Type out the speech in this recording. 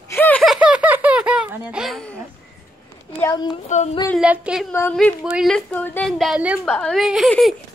Ano yan? Yummy for me, lucky mommy, boy, let's go then, darling, mommy.